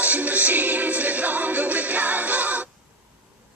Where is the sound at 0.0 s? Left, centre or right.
Right.